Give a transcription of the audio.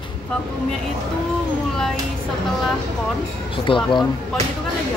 Vakumnya itu mulai setelah PON. Setelah PON. PON itu kan lagi.